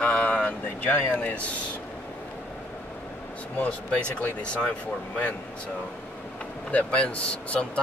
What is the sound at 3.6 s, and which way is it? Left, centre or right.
Speech, centre.